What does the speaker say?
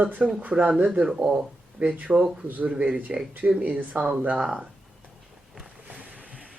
Kur'an'ıdır o ve çok huzur verecek tüm insanlığa.